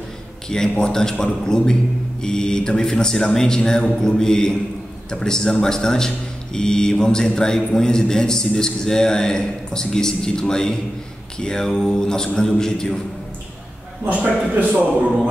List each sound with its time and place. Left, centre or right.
0.5 s speech: centre
14.0 s a man's voice: right